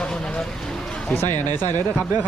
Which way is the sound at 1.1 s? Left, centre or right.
Left.